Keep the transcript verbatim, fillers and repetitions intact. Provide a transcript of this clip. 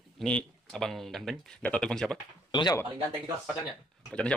Ini abang ganteng, nggak tahu telepon siapa. Telepon siapa, Bang? Paling ganteng di kos. Pacarnya. Pacarnya siapa?